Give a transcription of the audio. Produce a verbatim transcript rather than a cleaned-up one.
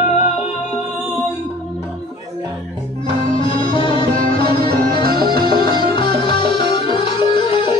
(no speech)